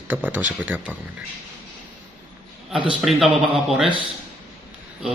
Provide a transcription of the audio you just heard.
Tetap atau seperti apa, Komandan? Atas perintah Bapak Kapolres,